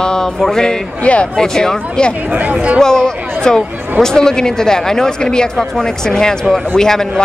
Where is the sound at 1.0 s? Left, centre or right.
Left.